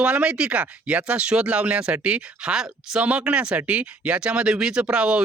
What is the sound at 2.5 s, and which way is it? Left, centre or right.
Speech, centre.